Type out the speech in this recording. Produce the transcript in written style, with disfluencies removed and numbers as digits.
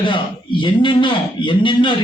ఎన్నెన్నో ఎన్నెన్నో.